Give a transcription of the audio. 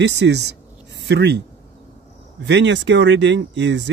This is 3. Vernier scale reading is